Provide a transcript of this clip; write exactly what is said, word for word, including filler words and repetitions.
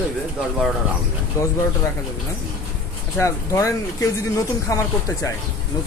দশ বারোটা রাউন্ড। দশ বারোটা রাখা যাবে না? আচ্ছা, ধরেন কেউ যদি নতুন খামার করতে চায়, নতুন।